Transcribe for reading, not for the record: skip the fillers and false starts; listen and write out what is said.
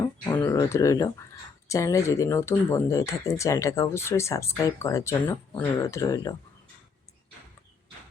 অনুরোধ রইল। চ্যানেলে যদি নতুন বন্ধু হয়ে থাকেন, চ্যানেলটাকে অবশ্যই সাবস্ক্রাইব করার জন্য অনুরোধ রইল।